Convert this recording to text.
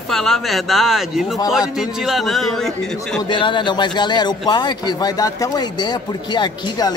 Falar a verdade, ele não pode mentir lá não, hein? Não esconder nada não, mas galera, o parque vai dar até uma ideia, porque aqui, galera,